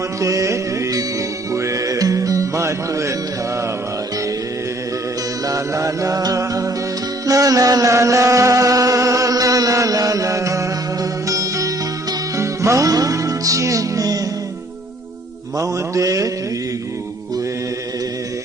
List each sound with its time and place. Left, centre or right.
0.2 s music: right
5.5 s music: right
15.5 s mantra: right